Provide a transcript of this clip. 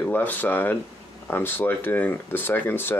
Left side, I'm selecting the second set.